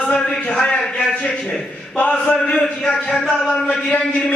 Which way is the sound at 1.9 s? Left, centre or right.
Left.